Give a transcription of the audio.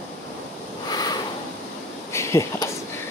Yes.